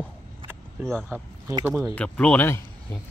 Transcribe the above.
สุดยอดครับ นี่ก็มืออีก เกือบโลนะนี่